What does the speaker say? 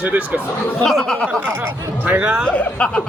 제대시켰어. 잘가.